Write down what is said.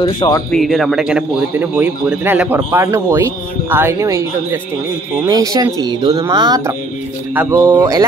ഒരു short video നമ്മുടെ ഇങ്ങനെ പൂരത്തിന് പോയി, പൂരത്തിനല്ല പുറപ്പാടിന് പോയി, അതിന് വേണ്ടിയിട്ടൊന്ന് ജസ്റ്റ് ഇങ്ങനെ ഇൻഫോർമേഷൻ ചെയ്തു എന്ന് മാത്രം. അപ്പോൾ എല്ലാ